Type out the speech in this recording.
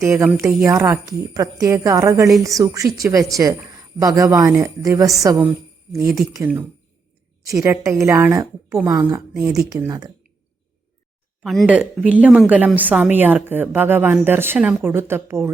പ്രത്യേകം തയ്യാറാക്കി പ്രത്യേക അറകളിൽ സൂക്ഷിച്ചു വെച്ച് ഭഗവാന് ദിവസവും നേദിക്കുന്നു. ചിരട്ടയിലാണ് ഉപ്പുമാങ്ങ നേദിക്കുന്നത്. പണ്ട് വില്വമംഗലം സ്വാമിയാർക്ക് ഭഗവാൻ ദർശനം കൊടുത്തപ്പോൾ